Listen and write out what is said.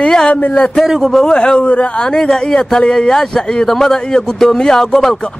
Taliyaha milatariguba wuxuu yidhi aniga iyo taliyayaasha ciidamada iyo guddoomiyaha gobolka.